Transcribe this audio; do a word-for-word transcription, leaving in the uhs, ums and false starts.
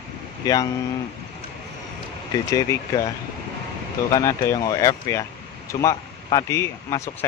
Yang D C tiga itu kan ada yang O F ya. Cuma tadi masuk.